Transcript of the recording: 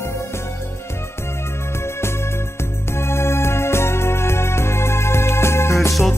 E so'